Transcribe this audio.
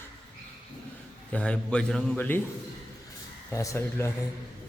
ते आहे बजरंगबली, या साईडला आहे.